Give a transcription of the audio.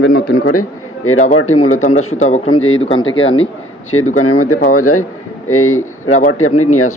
নতুন করে। এই রাবারটি মূলত আমরা সুতা বক্রম যেই দোকান থেকে আনি সেই দোকানের মধ্যে পাওয়া যায়। এই রাবারটি আপনি নিয়ে আসবেন।